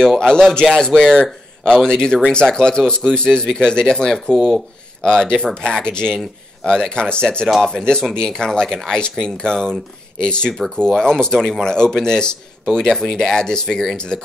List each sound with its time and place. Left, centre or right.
0.0 s a man's voice: centre
7.4 s a man's voice: centre